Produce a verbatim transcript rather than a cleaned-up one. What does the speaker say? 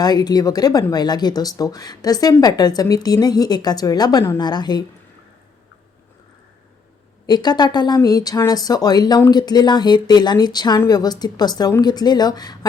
इडली वगैरे बनवायला घेत असतो. तर सेम बॅटरचं मी तीनही एकाच वेळेला बनवणार आहे. एका ताटाला मी छान असं ऑइल लावून घेतलेलं आहे, तेलाने छान व्यवस्थित पसरवून घेतलेलं.